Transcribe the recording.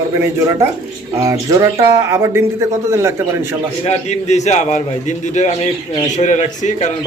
পারবেন এই জোড়াটা। আর জোড়াটা আবার ডিম দিতে কতদিন লাগতে পারে ইনশাল্লাহ? এটা ডিম দিয়েছে আবার ভাই, ডিম দুটো আমি সরে রাখছি কারণ।